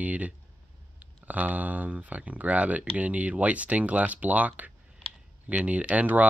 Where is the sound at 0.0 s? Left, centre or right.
Right.